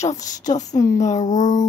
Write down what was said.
Of stuff in my room.